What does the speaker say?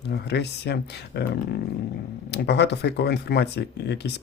Агресія. Багато фейкової інформації, якісь.